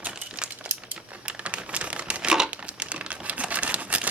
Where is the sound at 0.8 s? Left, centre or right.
Right.